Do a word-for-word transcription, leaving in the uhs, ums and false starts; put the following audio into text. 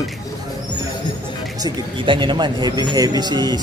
Kasi kita nyo naman, heavy-heavy si.